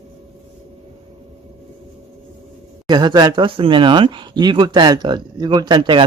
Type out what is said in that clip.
여섯 단을 떴으면은 일곱 단째가.